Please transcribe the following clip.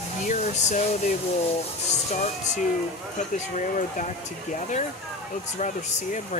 Year or so, they will start to put this railroad back together. It looks rather sad right.